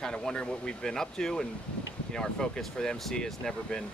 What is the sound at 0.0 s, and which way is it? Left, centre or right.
Speech, centre.